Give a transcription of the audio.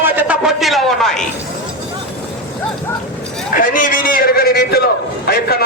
జత పోటీలో ఉన్నాయి. కని విని ఎరగని రీతిలో ఆ యొక్క.